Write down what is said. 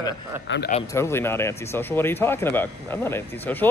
I'm totally not antisocial. What are you talking about? I'm not antisocial.